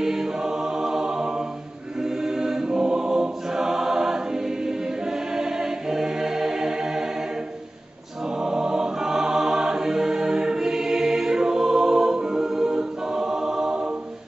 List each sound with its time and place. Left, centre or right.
0.0 s choir: centre
8.4 s choir: centre